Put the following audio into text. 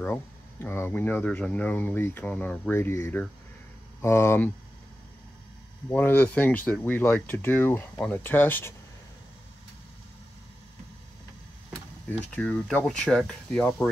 We know there's a known leak on our radiator. One of the things that we like to do on a test is to double check the